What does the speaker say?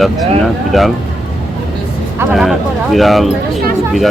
যাচ্ছি না। বিড়াল, হ্যাঁ, বিড়াল, শুধু বিড়াল।